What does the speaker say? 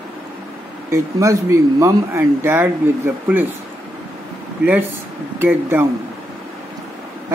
It must be Mum and Dad with the police. Let's get down.